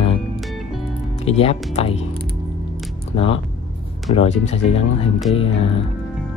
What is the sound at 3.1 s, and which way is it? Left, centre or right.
Speech, left.